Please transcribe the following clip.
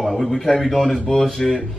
We can't be doing this bullshit.